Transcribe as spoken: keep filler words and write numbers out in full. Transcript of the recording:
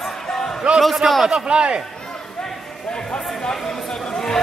Close Guard. Butterfly.